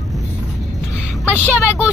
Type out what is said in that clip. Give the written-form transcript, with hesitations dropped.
Mas